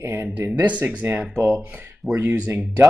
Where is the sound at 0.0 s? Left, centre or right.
Right.